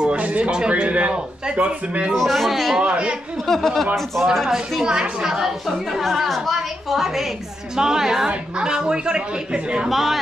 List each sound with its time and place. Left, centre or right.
0.0 s speech: right
2.1 s a woman's voice: centre
2.8 s a woman's voice: right
3.4 s a woman's voice: centre
4.8 s a woman's voice: centre
9.8 s a woman's voice: centre